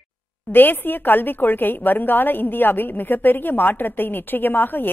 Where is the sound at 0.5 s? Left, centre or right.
Left.